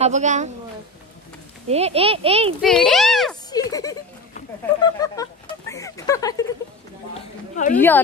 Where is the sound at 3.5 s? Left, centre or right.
Centre.